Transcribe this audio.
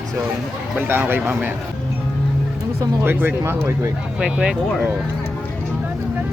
So, balitaan ko kayo mamaya. Ano gusto mo? Quick, quick, ma. Quick, quick. Kwek, kwek. Oo.